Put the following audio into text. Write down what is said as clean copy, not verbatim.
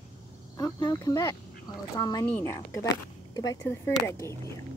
Oh no, come back. Well, it's on my knee now. Go back to the fruit I gave you.